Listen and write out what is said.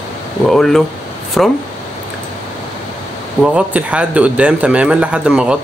وأقول له from، واغطي لحد قدام تماما لحد ما أغطي.